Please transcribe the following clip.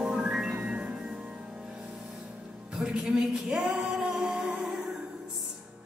Porque me quieres.